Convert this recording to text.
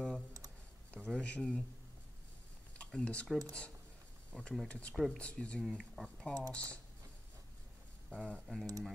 The version and the scripts, automated scripts using argparse, and then my